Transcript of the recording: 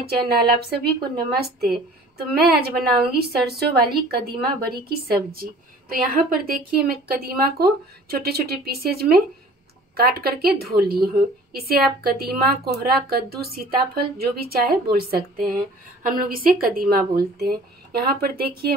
Channel. आप सभी को नमस्ते। तो मैं आज बनाऊंगी सरसों वाली कदीमा बड़ी की सब्जी। तो यहाँ पर देखिए, मैं कदीमा को छोटे छोटे पीसेज में काट करके धो ली हूँ। इसे आप कदीमा, कोहरा, कद्दू, सीताफल जो भी चाहे बोल सकते हैं। हम लोग इसे कदीमा बोलते हैं। यहाँ पर देखिए,